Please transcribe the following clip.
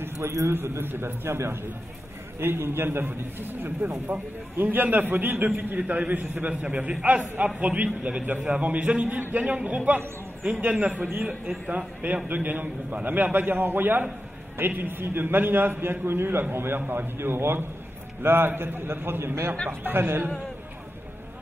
Joyeuse de Sébastien Berger et Indian Daffodil. Si, si, je ne plaisante pas. Indian Daffodil, depuis qu'il est arrivé chez Sébastien Berger, a produit, il l'avait déjà fait avant, mais Janidil, gagnant de groupe 1. Indian Daffodil est un père de gagnant de groupe 1. La mère Bagarra Royale est une fille de Malinas, bien connue, la grand-mère par Vidéo Rock, la troisième mère par Trenel.